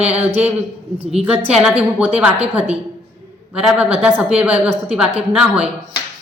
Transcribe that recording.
જે વિગત છે એનાથી હું પોતે વાકેફ હતી, બરાબર? બધા સભ્યો એ વસ્તુથી વાકેફ ના હોય.